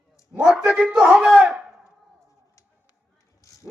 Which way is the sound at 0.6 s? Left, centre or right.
Centre.